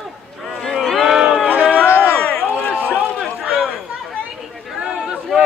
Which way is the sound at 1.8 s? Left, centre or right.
Left.